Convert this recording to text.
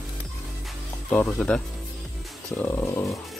Kotor sudah. So.